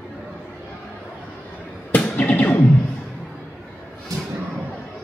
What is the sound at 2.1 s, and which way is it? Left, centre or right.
Music, left.